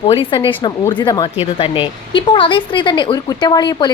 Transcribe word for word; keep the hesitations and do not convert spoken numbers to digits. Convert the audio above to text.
Police അന്വേഷണം ഊർജിതമാക്കിയത് തന്നെ. ഇപ്പോൾ അതേ സ്ത്രീ തന്നെ ഒരു കുറ്റവാളിയെ പോലെ.